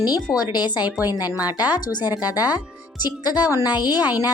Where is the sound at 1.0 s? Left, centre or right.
Left.